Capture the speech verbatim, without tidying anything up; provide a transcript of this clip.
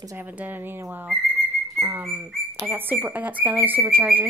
Since I haven't done any in a while. Um, I got super, I got Skylander Superchargers.